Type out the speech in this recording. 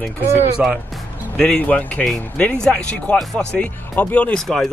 Because it was like, Lily weren't keen. Lily's actually quite fussy. I'll be honest, guys.